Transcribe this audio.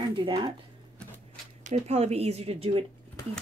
And do that. It'd probably be easier to do it each.